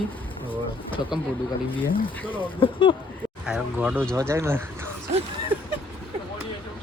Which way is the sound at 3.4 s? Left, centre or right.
Centre.